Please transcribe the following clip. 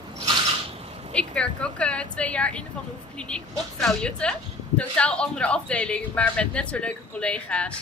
Ik werk ook 2 jaar in de Van der Hoeven Kliniek op Vrouw Jutte. Totaal andere afdeling, maar met net zo leuke collega's.